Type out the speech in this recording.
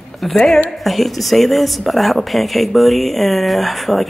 There. I hate to say this, but I have a pancake booty and I feel like